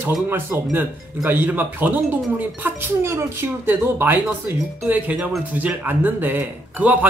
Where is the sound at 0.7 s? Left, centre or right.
Right.